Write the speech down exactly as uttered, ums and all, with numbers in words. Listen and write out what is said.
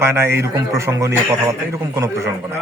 পায় না এইরকম প্রসঙ্গ নিয়ে কথাবার্তা, এরকম কোনো প্রসঙ্গ নাই।